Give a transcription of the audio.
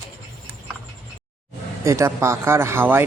এটা পাকার হাওয়াই।